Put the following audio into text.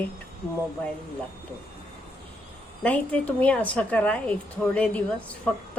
Mobile लागतो. नाही ते तुम्ही असं करा, एक थोडे दिवस फक्त.